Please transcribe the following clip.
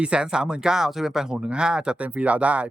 439,000ทะเบียน8615จัดเต็มฟรีดาวน์ได้